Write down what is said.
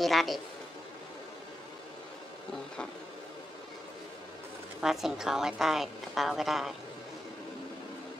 ที่รัดอีก นี่ค่ะ วัดสิ่งของไว้ใต้กระเป๋าก็ได้